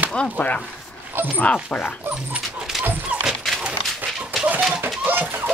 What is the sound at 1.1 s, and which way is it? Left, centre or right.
Speech, right.